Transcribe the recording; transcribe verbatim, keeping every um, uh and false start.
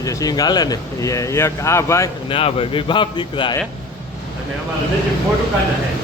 જે સિંગ હાલે ને એ એક આ ભાઈ અને આ ભાઈ, બે બાપ દીકરા હે. અને અમારા નજીક મોટું કાના હે.